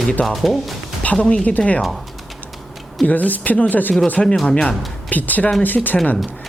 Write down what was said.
이기도 하고 파동이기도 해요. 이것을 스피노자식으로 설명하면 빛이라는 실체는